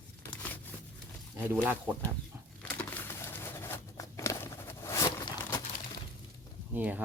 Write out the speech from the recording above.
ให้ดูรากขดครับ นี่ครับ